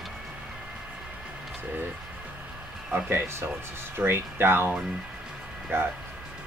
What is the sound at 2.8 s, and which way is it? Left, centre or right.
Speech, right.